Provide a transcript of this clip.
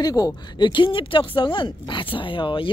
그리고 긴잎 적성은 맞아요.